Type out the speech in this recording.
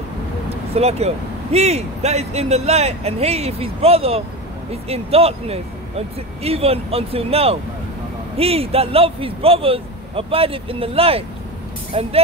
Salakia. He that is in the light and hateth his brother is in darkness even until now. He that loveth his brothers abideth in the light, and there.